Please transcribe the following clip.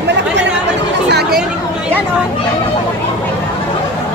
Malaki pa naman pala ng saging. Yan oh.